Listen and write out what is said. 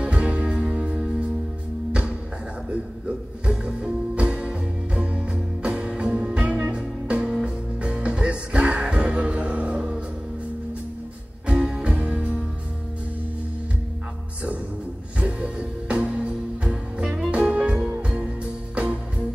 And I'm in the thick of it. This kind of love, I'm so sick of it.